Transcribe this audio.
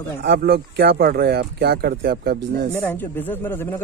आप लोग क्या पढ़ रहे हैं, आप क्या करते हैं, आपका बिजनेस? मेरा जो बिजनेस, मेरा जमीन।